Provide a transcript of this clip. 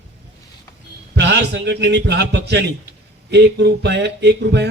प्रहार संघटनेनी, प्रहार पक्षाने 1 रुपया 1 रुपया.